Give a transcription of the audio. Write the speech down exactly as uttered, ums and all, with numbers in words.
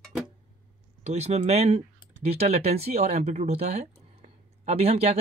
तो इसमें main digital latency और एम्पलीट्यूड होता है। अभी हम क्या